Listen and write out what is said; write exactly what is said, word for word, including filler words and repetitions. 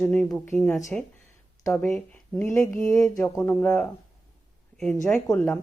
জন্যই বুকিং আছে। তবে নীলে গিয়ে যখন আমরা এনজয় করলাম।